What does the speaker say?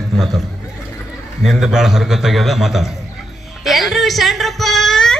ಮಾತಾಡು. ನಿಂದ ಬಾಳ ಹರ್ಕತ್ತಾಗ್ಯದ, ಮಾತಾಡು. ಎಲ್ರು ಶರಣರಪ್ಪ.